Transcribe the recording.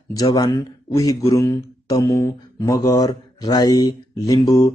जवान उही गुरुङ, तमु, मगर, राई, लिम्बू।